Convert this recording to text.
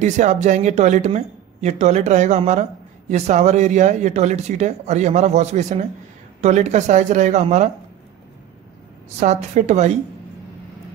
से आप जाएंगे टॉयलेट में, ये टॉयलेट रहेगा हमारा, ये शावर एरिया है, ये टॉयलेट सीट है और ये हमारा वॉश बेसिन है। टॉयलेट का साइज रहेगा हमारा 7 फीट बाई।